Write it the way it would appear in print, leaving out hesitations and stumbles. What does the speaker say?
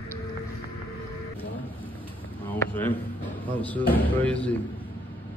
Oh, same. Absolutely crazy.